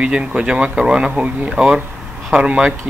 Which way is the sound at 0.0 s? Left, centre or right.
Right.